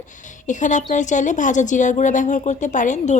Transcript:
এখানে আপনারা চাইলে ভাজা জিরার গুঁড়া ব্যবহার করতে পারেন।